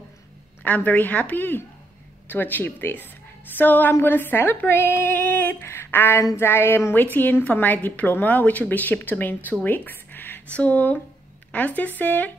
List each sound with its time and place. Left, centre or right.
0.7 s a woman's voice: left